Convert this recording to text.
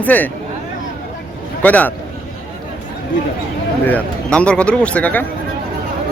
কয় দাঁত? দুই দাঁত। দাম দর কতটুকু উঠছে কাকা?